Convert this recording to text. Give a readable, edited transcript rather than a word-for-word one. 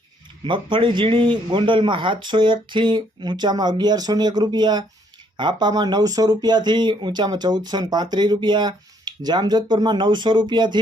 મગફળી ઝીણી ગોંડલમાં 701થી ઊંચામાં 1101 રૂપિયા, હાપામાં 900 રૂપિયાથી ઊંચામાં 1435 રૂપિયા, જામજોધપુરમાં 900 રૂપિયાથી.